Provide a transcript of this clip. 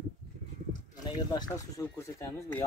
Mana yo'ldoshlar, suv sovib ko'rsatamiz. Bu.